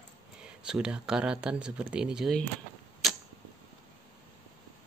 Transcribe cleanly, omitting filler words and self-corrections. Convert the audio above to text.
Sudah karatan seperti ini cuy.